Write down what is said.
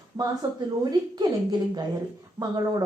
മാസത്തിൽ ഒരിക്കലെങ്കിലും കയറി മകളോട്.